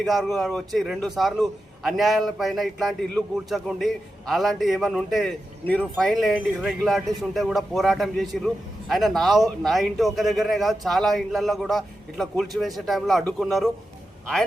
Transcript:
గారు వచ్చి 2 సార్లు అన్యాయాల పైన ఇట్లాంటి ఇల్లు కూల్చకండి, అలాంటి ఏమైనా ఉంటే మీరు ఫైన్లు వేయండి, ఇర్రెగ్యులారిటీస్ ఉంటే కూడా పోరాటం చేసిర్రు. ఆయన నా ఇంటి ఒక్క దగ్గరనే కాదు, చాలా ఇండ్లల్లో కూడా ఇట్లా కూల్చివేసే టైంలో అడ్డుకున్నారు. ఆయన.